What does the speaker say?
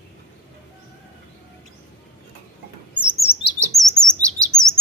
(no speech)